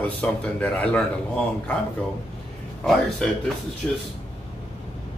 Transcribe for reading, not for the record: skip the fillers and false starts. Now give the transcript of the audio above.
Was something that I learned a long time ago. Like I said, this is just